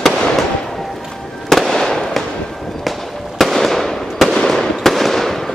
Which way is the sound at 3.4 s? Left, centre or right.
Centre.